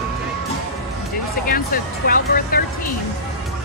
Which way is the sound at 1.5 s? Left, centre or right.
Left.